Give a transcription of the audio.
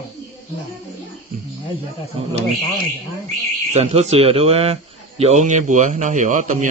Zanc tov zuiz oc, nduov wuov, yietc ong nyei mbuox nor heuc orv, domh mienh.